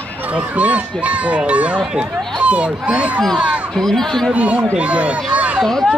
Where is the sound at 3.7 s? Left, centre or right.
Centre.